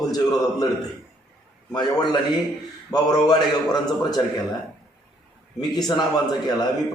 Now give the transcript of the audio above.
विरोधात लढते. माझ्या वडिलांनी बाबुराव गाडेगावकरांचा प्रचार केला, मी किसन आबांचा केला, मी.